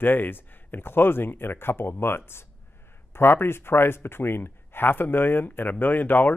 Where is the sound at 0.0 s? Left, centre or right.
Left.